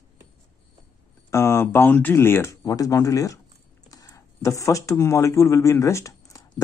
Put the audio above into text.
Boundary layer. What is boundary layer? The first molecule will be in rest.